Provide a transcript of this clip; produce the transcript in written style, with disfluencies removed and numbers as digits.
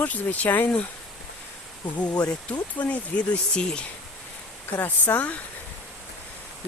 Звичайно, гори. Тут вони звідусіль. Краса.